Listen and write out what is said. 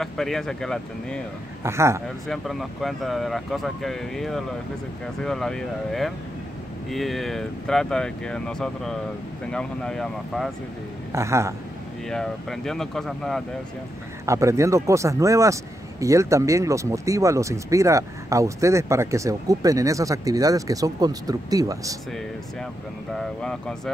Experiencia que él ha tenido. Ajá. Él siempre nos cuenta de las cosas que ha vivido, lo difícil que ha sido la vida de él, y trata de que nosotros tengamos una vida más fácil y aprendiendo cosas nuevas de él siempre. Aprendiendo cosas nuevas, y él también los motiva, los inspira a ustedes para que se ocupen en esas actividades que son constructivas. Sí, siempre nos da buenos consejos.